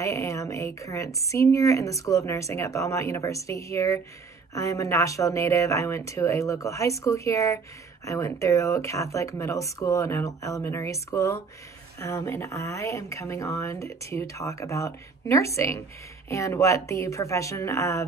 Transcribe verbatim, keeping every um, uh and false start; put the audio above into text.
I am a current senior in the School of Nursing at Belmont University here. I am a Nashville native. I went to a local high school here. I went through Catholic middle school and elementary school. Um, and I am coming on to talk about nursing and what the profession of